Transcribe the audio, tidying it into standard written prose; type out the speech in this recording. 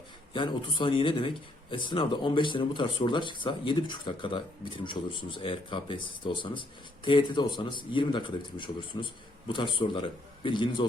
Yani 30 saniye ne demek? Sınavda 15 tane bu tarz sorular çıksa 7,5 dakikada bitirmiş olursunuz eğer KPSS'de olsanız. TYT'de olsanız 20 dakikada bitirmiş olursunuz bu tarz soruları. Bilginiz olsun.